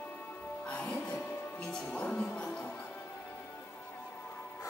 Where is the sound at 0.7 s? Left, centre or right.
Centre.